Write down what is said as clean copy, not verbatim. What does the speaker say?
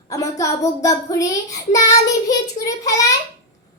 আমাকে অবজ্ঞা ভরে না নিভিয়ে ছুঁড়ে ফেলায়।